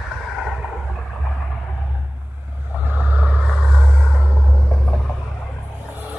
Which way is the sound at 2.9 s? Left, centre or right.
Centre.